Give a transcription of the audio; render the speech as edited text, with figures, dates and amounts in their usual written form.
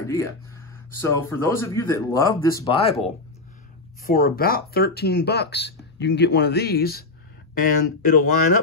Idea. So for those of you that love this Bible, for about 13 bucks, you can get one of these and it'll line up.